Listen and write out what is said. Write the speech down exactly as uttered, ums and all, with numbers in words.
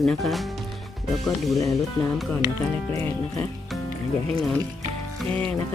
นะคะ แล้วก็ดูแลรดน้ำก่อนนะคะแรกๆนะคะ อย่าให้น้ำแห้งนะคะ